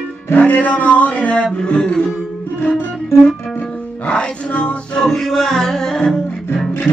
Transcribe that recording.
だけどノーネなブルー、あいつの素振りは。